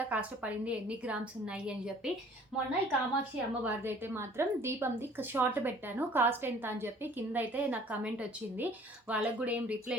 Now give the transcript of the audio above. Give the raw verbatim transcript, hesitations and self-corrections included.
Cost పడింది, ఎన్ని grams ఉన్నాయి అని చెప్పి. మొన్న ఈ కామాక్షి అమ్మవారిది అయితే మాత్రం దీపంది షార్ట్ పెట్టాను, కాస్ట్ ఎంత అని చెప్పి కింద అయితే నాకు కమెంట్ వచ్చింది. వాళ్ళకు కూడా ఏం రిప్లై.